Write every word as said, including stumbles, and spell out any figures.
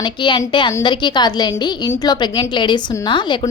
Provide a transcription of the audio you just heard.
మనకి అంటే అందరికీ కాదులేండి, ఇంట్లో ప్రెగ్నెంట్ లేడీస్ ఉన్నా లేకుంటే.